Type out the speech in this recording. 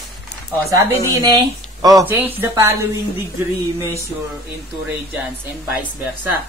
Oh, sabi din eh, Oh. change the following degree measure into radians and vice versa.